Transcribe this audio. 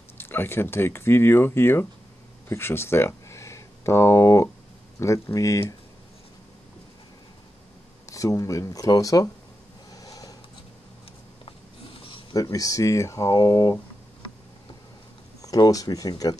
I can take video here, pictures there. Now let me zoom in closer. Let me see how close we can get.